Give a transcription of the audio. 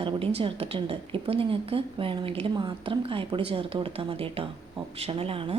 പൊടിയും ചേർത്തിട്ടുണ്ട്. ഇപ്പോൾ നിങ്ങൾക്ക് വേണമെങ്കിൽ മാത്രം കായപ്പൊടി ചേർത്ത് കൊടുത്താൽ മതി കേട്ടോ, ഓപ്ഷണലാണ്.